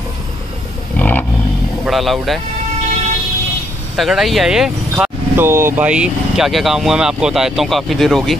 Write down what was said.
बड़ा लाउड है, तगड़ा ही है ये। तो भाई क्या क्या काम हुआ मैं आपको बता देता हूँ, काफ़ी देर होगी।